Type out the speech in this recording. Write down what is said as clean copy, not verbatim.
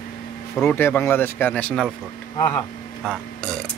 Fruit है बांग्लादेश का national fruit. हाँ। हाँ।